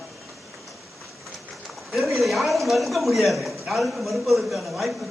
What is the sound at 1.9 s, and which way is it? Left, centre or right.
A man's voice, centre.